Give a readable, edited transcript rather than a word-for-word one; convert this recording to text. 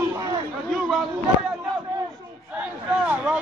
That's you, Robert. Stay inside, Robert.